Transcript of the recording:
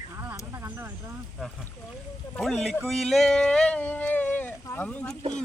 പുള്ളിക്കുയിലേ.